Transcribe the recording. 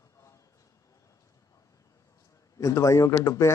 ये दवाइयों के डब्बे।